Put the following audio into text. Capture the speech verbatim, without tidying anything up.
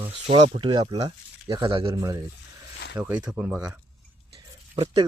सोळा फुटवे आपला एका जागेवर मिळाले आहेत. हे बघा, इथं पण बघा, प्रत्येक.